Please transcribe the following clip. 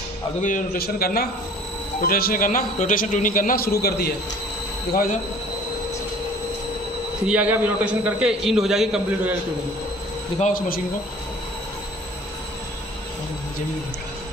अब देखो ये रोटेशन करना, रोटेशन करना, रोटेशन ट्यूनिंग करना शुरू कर दी है। दिखाओ इधर, 3 आ गया। अभी रोटेशन करके एंड हो जाएगी, कंप्लीट हो जाएगी ट्यूनिंग। दिखाओ उस मशीन को। मुझे भी।